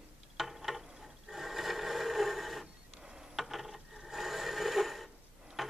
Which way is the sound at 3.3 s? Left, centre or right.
Centre.